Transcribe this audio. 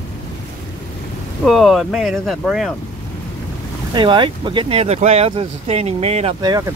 Oh man, isn't that brown? Anyway, we're getting out of the clouds. There's a standing man up there. I can